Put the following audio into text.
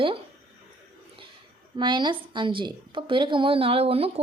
Minus 5. இப்போ பெருக்கும் போது 4 1.